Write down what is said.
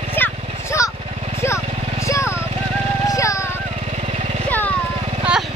Shop, shop, shop, shop, shop, shop.